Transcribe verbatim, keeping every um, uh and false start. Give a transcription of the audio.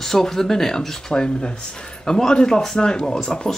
So for the minute, I'm just playing with this. And what I did last night was I put